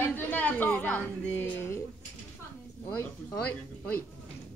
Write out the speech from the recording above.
Du är nära tavlan. Oj, oj, oj.